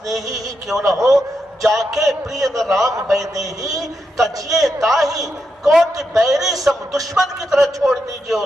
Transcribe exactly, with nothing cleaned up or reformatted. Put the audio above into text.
स्नेही ही क्यों न हो, जाके प्रिय न राम वैदेही, तजिए ताही कोटि बैरी सम, दुश्मन की तरह छोड़ दीजिए।